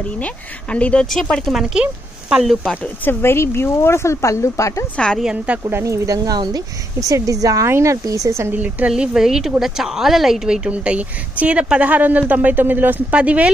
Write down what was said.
శారీనే. And ఇది వచ్చేప్పటికి మనకి పళ్ళు పాటు. It's a very beautiful pallu part. Sari అంతా కూడా ఈ విధంగా ఉంది. It's a designer pieces అండి. లిటరల్లీ వెయిట్ కూడా చాలా లైట్ వెయిట్ ఉంటాయి. చీర 1699లో వస్తుంది. 10,000.